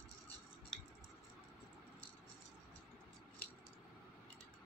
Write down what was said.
(no speech)